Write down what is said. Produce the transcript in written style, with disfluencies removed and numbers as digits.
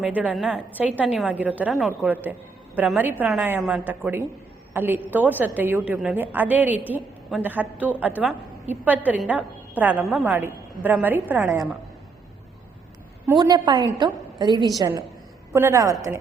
ಮೆದುಳನ್ನು ಚೈತನ್ಯವಾಗಿರೋ ಥರ ನೋಡ್ಕೊಳ್ಳುತ್ತೆ. ಭ್ರಮರಿ ಪ್ರಾಣಾಯಾಮ ಅಂತ ಕೊಡಿ, ಅಲ್ಲಿ ತೋರಿಸುತ್ತೆ ಯೂಟ್ಯೂಬ್ನಲ್ಲಿ. ಅದೇ ರೀತಿ ಒಂದು 10 ಅಥವಾ 20ರಿಂದ ಪ್ರಾರಂಭ ಮಾಡಿ ಭ್ರಮರಿ ಪ್ರಾಣಾಯಾಮ. ಮೂರನೇ ಪಾಯಿಂಟು ರಿವಿಷನ್, ಪುನರಾವರ್ತನೆ.